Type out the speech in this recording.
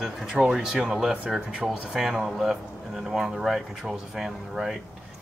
The controller you see on the left there controls the fan on the left, and then the one on the right controls the fan on the right.